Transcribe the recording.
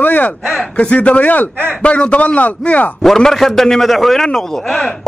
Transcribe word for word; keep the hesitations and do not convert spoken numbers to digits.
Dabayaal kasii dabayaal baynu dabanaal miya. War marka Dani madaxweyne noqdo.